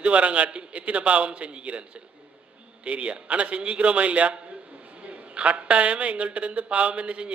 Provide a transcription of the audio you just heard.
இது வரங்காட்டி எத்தனை பாவம் செஞ்சுக்கிறேன்னு சொல்லி தெரியா. ஆனா செஞ்சுக்கிறோமா இல்லையா? கட்டாயமா எங்கள்கிட்ட இருந்து பாவம் என்ன செஞ்சு.